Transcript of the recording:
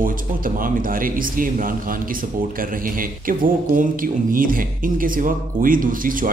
और तमाम इदारे इसलिए इमरान खान की सपोर्ट कर रहे हैं कि वो कौम की उम्मीद है, इनके सिवा कोई दूसरी चॉइस।